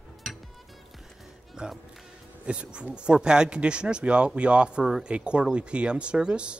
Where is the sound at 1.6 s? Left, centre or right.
Centre.